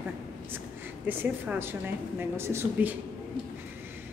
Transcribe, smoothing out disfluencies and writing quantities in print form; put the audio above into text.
Descer é fácil, né? O negócio é subir.